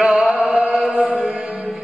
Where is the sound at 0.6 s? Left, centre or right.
Right.